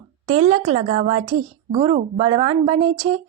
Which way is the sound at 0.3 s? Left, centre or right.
Right.